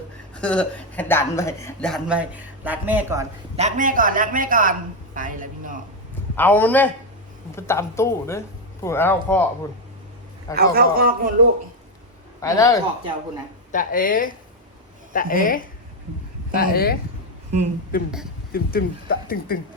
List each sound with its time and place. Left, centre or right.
0.4 s a woman's voice: centre
3.5 s a man's voice: right
6.3 s a woman's voice: centre
10.5 s a man's voice: right
12.4 s speech: centre
13.7 s speech: left